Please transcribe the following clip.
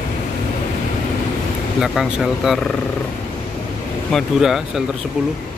Belakang shelter Madura, shelter 10.